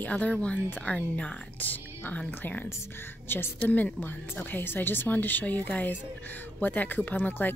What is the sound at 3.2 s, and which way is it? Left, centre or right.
Speech, left.